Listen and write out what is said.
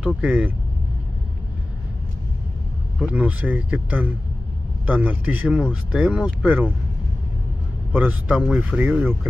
Que pues no sé qué tan altísimo estemos, pero por eso está muy frío, yo creo.